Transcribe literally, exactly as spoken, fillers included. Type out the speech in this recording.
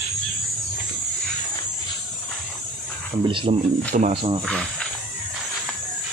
Ang bilis lang tumaas mga kasaka.